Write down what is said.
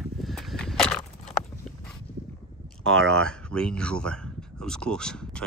RR Range Rover. That was close.